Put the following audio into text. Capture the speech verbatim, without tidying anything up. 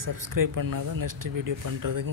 Subscribe பண்ணால் தான் next video பண்ணுறதுக்கு.